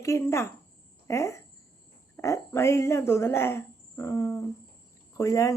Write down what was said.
ഉണ്ടാ? മഴയില്ലാന്ന് തോന്നുന്നല്ലേ? കൊയിലാണ്ടി.